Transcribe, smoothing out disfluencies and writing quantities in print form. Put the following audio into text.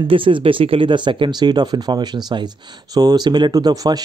This is basically the second sheet of information size. So similar to the first